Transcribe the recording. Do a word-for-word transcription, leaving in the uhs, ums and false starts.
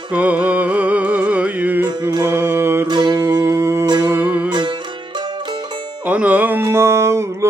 Kayık var oy. Anam ağlar.